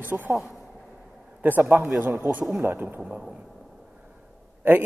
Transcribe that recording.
Sofort. Deshalb machen wir so eine große Umleitung drumherum. Er